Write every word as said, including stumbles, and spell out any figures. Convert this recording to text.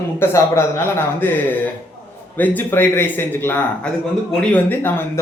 முட்டை சாப்பிடாதனால நான் வந்து veg fried rice செஞ்சுக்கலாம். அதுக்கு வந்து பொடி வந்து நம்ம இந்த.